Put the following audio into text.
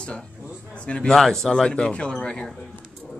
It's gonna be nice. I like that. Be a killer right here.